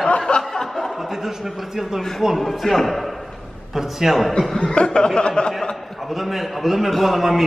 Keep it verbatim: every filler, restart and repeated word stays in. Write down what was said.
Po ti dush me përcjell të më konë, përcjell. Përcjell. A po do me, a po do me bo edhe ma mirë?